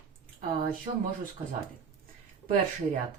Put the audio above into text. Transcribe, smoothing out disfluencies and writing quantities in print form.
Що можу сказати? Перший ряд.